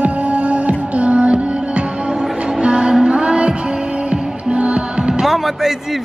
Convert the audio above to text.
Мама, отойди.